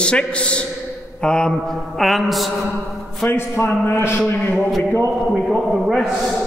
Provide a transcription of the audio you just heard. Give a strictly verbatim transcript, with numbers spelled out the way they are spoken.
Six, um, and phase plan there showing you what we got. We got the rest.